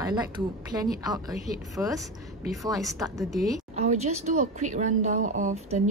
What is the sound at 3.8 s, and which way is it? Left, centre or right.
Speech, centre.